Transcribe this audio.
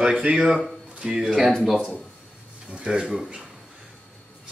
Drei Krieger, die. Kehren zum Dorf zurück. Okay, gut.